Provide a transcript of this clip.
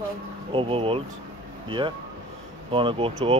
Overworld. Yeah, gonna go to.